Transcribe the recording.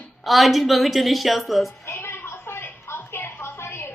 Acil bana can eşyası lazım. Hemen hasar, asker hasar yiyor.